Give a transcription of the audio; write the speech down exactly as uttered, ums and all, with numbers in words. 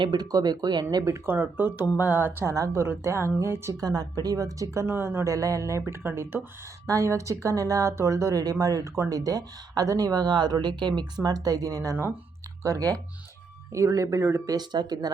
ಬಿಟ್ಕೋಬೇಕು. ಎಣ್ಣೆ ಬಿಟ್ಕೊಂಡೊಟ್ಟು ತುಂಬ ಚೆನ್ನಾಗಿ ಬರುತ್ತೆ. ಹಂಗೆ ಚಿಕನ್ ಹಾಕ್ಬಿಡಿ. ಇವಾಗ ಚಿಕನ್ನು ನೋಡಿ, ಎಲ್ಲ ಎಣ್ಣೆ ಬಿಟ್ಕೊಂಡಿತ್ತು. ನಾನು ಇವಾಗ ಚಿಕನ್ ಎಲ್ಲ ತೊಳೆದು ರೆಡಿ ಮಾಡಿ ಇಟ್ಕೊಂಡಿದ್ದೆ. ಅದನ್ನು ಇವಾಗ ಅದರೊಳಗೆ ಮಿಕ್ಸ್ ಮಾಡ್ತಾಯಿದ್ದೀನಿ ನಾನು ಕುಕ್ಕರ್ಗೆ. ಈರುಳ್ಳಿ ಬೆಳ್ಳುಳ್ಳಿ ಪೇಸ್ಟ್ ಹಾಕಿದ್ನಲ್ಲ.